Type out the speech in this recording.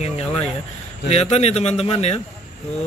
Yang nyala ya. Kelihatan ya teman-teman ya. Tuh.